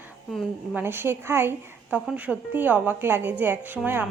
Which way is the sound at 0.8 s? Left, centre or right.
Right.